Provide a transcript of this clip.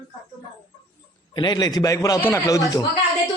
એટલે અહીંથી બાઇક પર આવતો ને આટલા સુધી તો.